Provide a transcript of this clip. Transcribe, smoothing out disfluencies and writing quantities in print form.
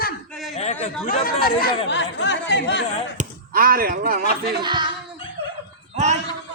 একটা দুইটা প্লেয়ার এই জায়গায়, একটা আরে আল্লাহ মারছি।